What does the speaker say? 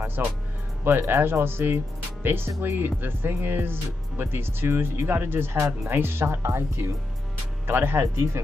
Myself. But as y'all see, basically the thing is with these twos, you gotta just have nice shot IQ, gotta have defense.